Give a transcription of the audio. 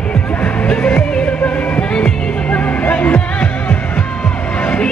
이제 믿어봐, 날 믿어봐 right now.